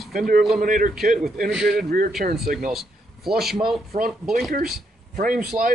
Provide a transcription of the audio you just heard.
Fender Eliminator kit with integrated rear turn signals, flush mount front blinkers, frame slide.